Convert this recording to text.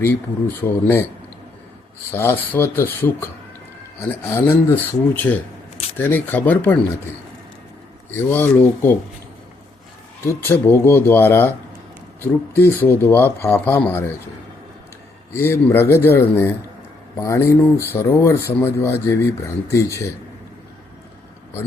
સ્ત્રી પુરુષોને શાશ્વત સુખ અને આનંદ શું છે તેની ખબર પણ નથી. એવા લોકો તુચ્છ ભોગો દ્વારા તૃપ્તિ શોધવા ફાંફા મારે છે. એ મૃગજળને પાણીનું સરોવર સમજવા જેવી ભ્રાંતિ છે.